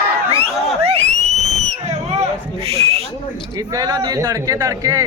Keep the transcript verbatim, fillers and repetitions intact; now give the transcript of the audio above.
ગીત ગયેલો દિલ ધડકે ધડકે.